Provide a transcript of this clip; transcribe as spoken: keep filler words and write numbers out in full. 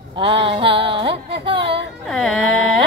Ah.